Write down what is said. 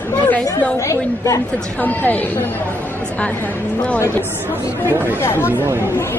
Do you guys know who invented champagne? Because I have no idea. White, fizzy wine.